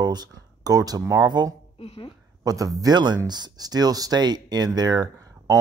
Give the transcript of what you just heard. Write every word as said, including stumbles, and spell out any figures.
Go to Marvel, Mm-hmm. but the villains still stay in their